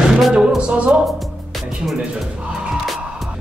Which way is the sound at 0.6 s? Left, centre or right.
Right.